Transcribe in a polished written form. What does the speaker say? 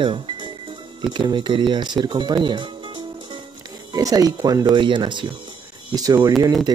Y que me quería hacer compañía. Es ahí cuando ella nació y se volvió un